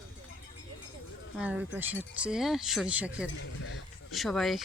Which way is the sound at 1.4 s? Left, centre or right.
Centre.